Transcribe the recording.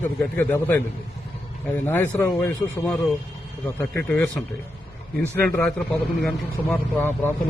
గట్టిగా దెబ్బ తగిలింది. అది నాగేశ్వరరావు వయసు సుమారు ఒక 32 ఇయర్స్ ఉంటాయి. ఇన్సిడెంట్ రాత్రి 11 గంటలకు సుమారు ప్రాంతంలో.